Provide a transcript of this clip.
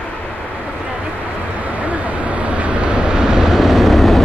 こちらです。